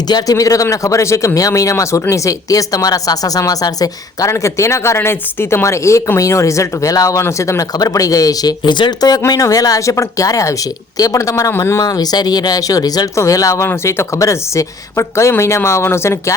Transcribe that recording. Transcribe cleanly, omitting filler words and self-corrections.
વિદ્યાર્થી મિત્રો, તમને ખબર હશે કે મે મહિનામાં ચૂંટણી છે, તે જ તમારા સાચા સમાચાર છે, કારણ કે તેના કારણે જ તમારે એક મહિનો રિઝલ્ટ વહેલા આવવાનું છે. તમને ખબર પડી ગઈ છે. રિઝલ્ટ તો એક મહિનો વહેલા આવશે, પણ ક્યારે આવશે તે પણ તમારા મનમાં વિચારી રહ્યા છો. રિઝલ્ટ તો વહેલા આવવાનું છે એ તો ખબર જ છે, પણ કઈ મહિનામાં આવવાનું છે અને ક્યારે?